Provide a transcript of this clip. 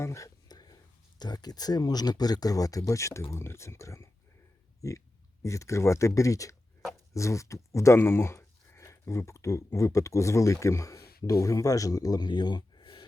Так, і це можна перекривати, бачите, воду цим краном. І відкривати. Беріть в даному випадку з великим довгим важелем його.